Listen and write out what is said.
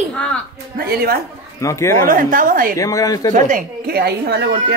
Nayeli va. No quiere. Todos los centavos, Nayeli. ¿Quién es más grande usted? Suelten, que ahí se va a golpear.